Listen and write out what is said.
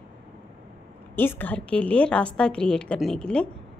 इस घर के लिए रास्ता क्रिएट करने के लिए।